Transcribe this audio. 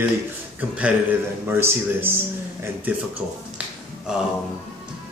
Really competitive and merciless and difficult.